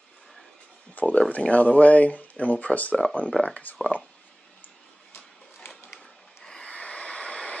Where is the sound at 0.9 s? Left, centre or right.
Left.